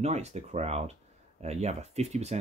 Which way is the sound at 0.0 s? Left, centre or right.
Right.